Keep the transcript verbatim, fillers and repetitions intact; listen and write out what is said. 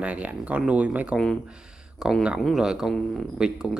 Này thì ảnh có nuôi mấy con con ngỗng rồi con vịt con.